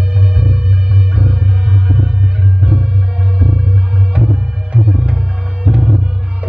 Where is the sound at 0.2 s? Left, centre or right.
Right.